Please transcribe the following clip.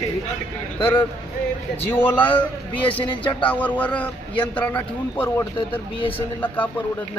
तर जिओला BSNLच्या टावरवर यंत्रणा ठेवून परवडतं, तर BSNLला का परवडत नाही?